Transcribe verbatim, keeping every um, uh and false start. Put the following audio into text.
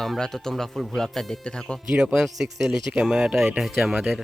আমরা। তো তোমরা ফুল ভ্লগটা দেখতে থাকো। Zero point six এ লিচে ক্যামেরাটা, এটা হচ্ছে আমাদের।